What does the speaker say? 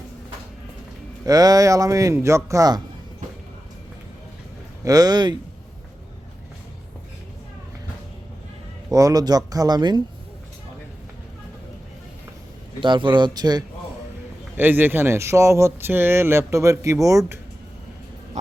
এই আলামিন যক্ষা, এই ও হলো যক্ষা আলামিন। তারপরে হচ্ছে এই যে এখানে সব হচ্ছে ল্যাপটপের কিবোর্ড।